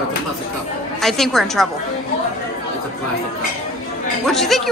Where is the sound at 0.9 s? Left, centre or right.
Centre.